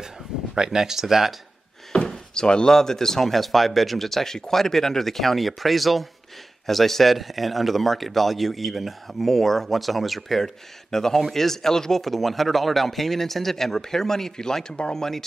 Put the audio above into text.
Right next to that. So I love that this home has 5 bedrooms. It's actually quite a bit under the county appraisal, as I said, and under the market value even more once the home is repaired. Now the home is eligible for the $100 down payment incentive and repair money if you'd like to borrow money.